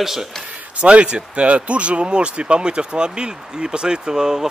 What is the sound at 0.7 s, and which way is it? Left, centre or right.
Speech, right.